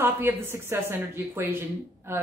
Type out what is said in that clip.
Copy of the Success Energy Equation.